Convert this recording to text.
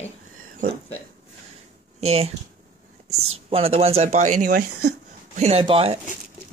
Comfort. Yeah. It's one of the ones I buy anyway, when I buy it.